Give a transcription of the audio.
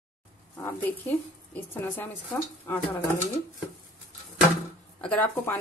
आप देखिए इस तरह से हम इसका आटा लगा लेंगे। अगर आपको पानी